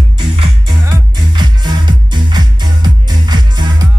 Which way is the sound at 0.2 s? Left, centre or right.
Centre.